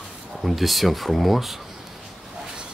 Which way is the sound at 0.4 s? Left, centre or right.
Centre.